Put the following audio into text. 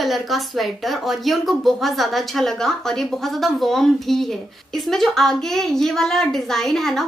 Colour का sweater और ये उनको बहुत ज्यादा अच्छा लगा और ये बहुत ज्यादा वार्म भी है। इसमें जो आगे ये वाला डिजाइन है ना,